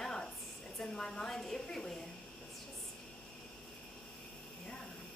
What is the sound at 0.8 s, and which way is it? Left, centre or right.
A woman's voice, centre.